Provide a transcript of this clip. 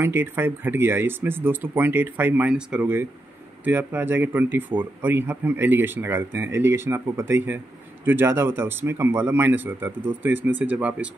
0.85 घट गया है। इसमें से दोस्तों 0.85 माइनस करोगे तो ये आपका आ जाएगा 24। और यहाँ पे हम एलिगेशन लगा देते हैं। एलिगेशन आपको पता ही है, जो ज़्यादा होता है उसमें कम वाला माइनस होता है। तो दोस्तों इसमें से जब आप इसको